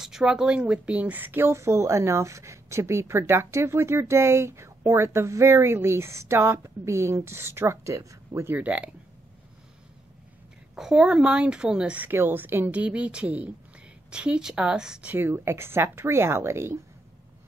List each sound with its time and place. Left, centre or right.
0.0 s speech: centre; by 8.5 s right
8.5 s a woman's voice: centre
10.8 s a woman's voice: centre
15.0 s speech: right